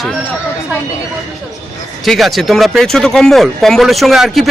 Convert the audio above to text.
ঠিক আছে, তোমরা পেয়েছো তো কম্বল? কম্বলের সঙ্গে আর কি?